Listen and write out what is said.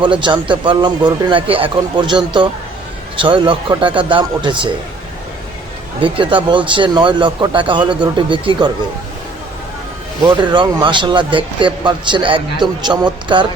বলে জানতে পারলাম গরুটি নাকি এখন পর্যন্ত 6 লক্ষ টাকা দাম উঠেছে। বিক্রেতা বলছে 9 লক্ষ টাকা হলে গরুটি বিক্রি করবে। গরুটির রং মাশাআল্লাহ দেখতে পাচ্ছেন একদম চমৎকার।